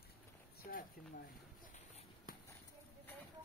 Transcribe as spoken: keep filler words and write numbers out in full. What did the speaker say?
Sad.